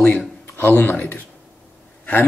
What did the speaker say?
Halınla edir. Həmin